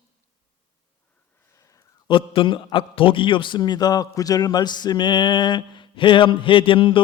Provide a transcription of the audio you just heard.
어떤 악독이 없습니다. 9절 말씀에 해됨도